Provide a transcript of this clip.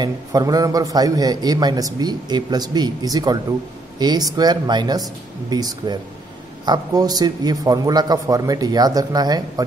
And formula number 5 है a minus b a plus b is equal to a square minus b square. आपको सिर्फ ये formula का format याद रखना है और।